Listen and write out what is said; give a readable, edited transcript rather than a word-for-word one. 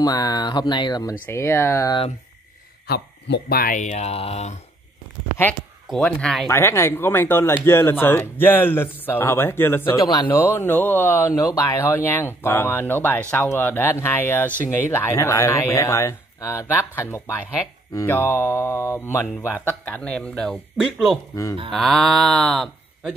Mà hôm nay là mình sẽ học một bài hát của anh Hai. Bài hát này có mang tên là Dê Lịch Sử. Dê Lịch Sử. À, bài hát Dê Lịch Sử. Nói chung là nửa bài thôi nha. Còn nửa bài sau để anh Hai suy nghĩ lại, hát lại, hát lại, rap thành một bài hát cho mình và tất cả anh em đều biết luôn. Nói.